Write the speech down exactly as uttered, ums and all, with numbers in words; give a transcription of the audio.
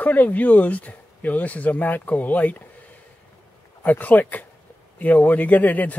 Could have used, you know, this is a Matco light, a click. You know, when you get it into